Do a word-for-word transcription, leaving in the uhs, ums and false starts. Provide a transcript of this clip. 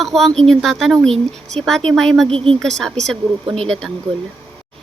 Ako ang inyong tatanungin, si Fatima ay magiging kasapi sa grupo nila Tanggol.